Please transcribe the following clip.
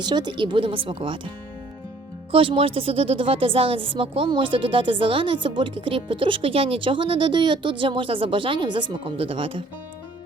І будемо смакувати. Також можете сюди додавати зелень за смаком, можете додати зеленої цибульки, кріп, петрушку, я нічого не додаю, тут вже можна за бажанням за смаком додавати.